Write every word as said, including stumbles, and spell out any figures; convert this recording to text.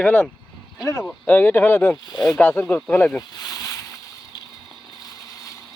ফেলান। ফেলে দেবো। এটা ফেলে দেন, গাছের গুরুত্ব ফেলাই দেন।